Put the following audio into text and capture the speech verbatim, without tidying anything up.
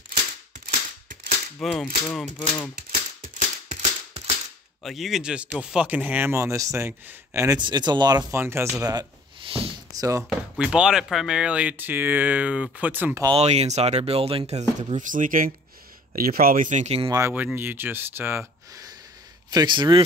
Boom, boom, boom. Like, you can just go fucking ham on this thing, and it's, it's a lot of fun 'cause of that. So we bought it primarily to put some poly inside our building 'cause the roof's leaking. You're probably thinking, why wouldn't you just, uh, fix the roof?